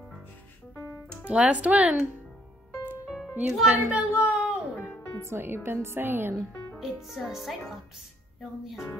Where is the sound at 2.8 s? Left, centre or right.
Centre.